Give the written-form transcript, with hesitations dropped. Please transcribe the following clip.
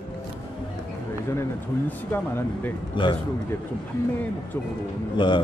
예전에는 전시가 많았는데 갈수록 이제 좀 판매 목적으로 오는.